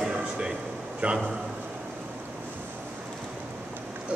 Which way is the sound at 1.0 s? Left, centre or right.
Right.